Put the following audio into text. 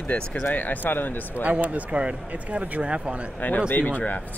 This, because I saw it on display. I want this card. It's got a giraffe on it. I know, baby giraffe.